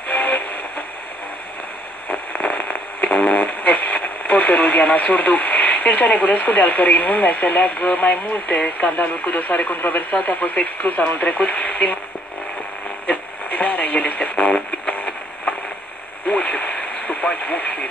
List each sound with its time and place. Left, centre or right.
0.1 s music: left
2.0 s radio: left
8.5 s speech: left
10.2 s speech: left
13.0 s radio: left
16.3 s a sound: left
16.7 s radio: left